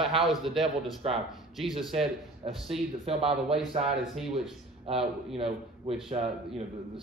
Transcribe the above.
How is the devil described? Jesus said, a seed that fell by the wayside is he which, the